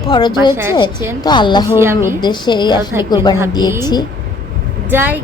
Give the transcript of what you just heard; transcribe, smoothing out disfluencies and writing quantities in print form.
খরচ হয়েছে, তো আল্লাহর উদ্দেশ্যে আসলে কোরবানি দিয়েছি। যাই।